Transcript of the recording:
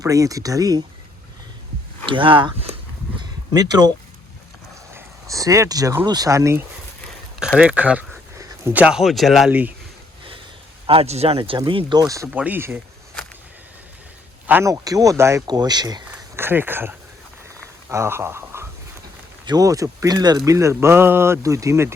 આપણે અહીંયાથી ઢરી કે હા મિત્રો, શેઠ જગડુશાની ખરેખર જાહો જલાલી આજ જાણે જમીન દોસ્ત પડી છે. આનો કેવો દાયકો હશે ખરેખર. આ હા હા, જુઓ છો, પિલ્લર બિલ્લર બધું ધીમે.